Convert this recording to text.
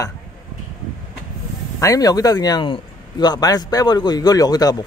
아니면 여기다 그냥 이거 마이너스 빼버리고 이걸 여기다가 뭐.